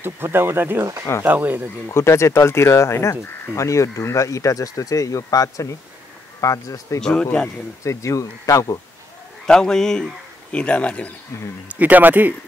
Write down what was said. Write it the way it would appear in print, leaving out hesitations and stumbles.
खुट्टा उता थियो, टाउको यता थियो। खुट्टा चाहिँ तलतिर होइन, अनि यो ढुङ्गा इँटा जस्तो चाहिँ यो पात छ नि, पात जस्तै जिउ त्यहाँ थियो। चाहिँ जिउ टाउको, टाउको यहीँ इँटामाथि भने। इँटामाथि।